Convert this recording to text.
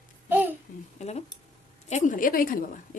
এ লাগাও। এখানে, এ তো এখানে বাবা।